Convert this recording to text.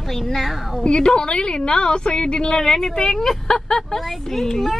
Really know. You don't really know, so you didn't learn anything? Well, I did learn.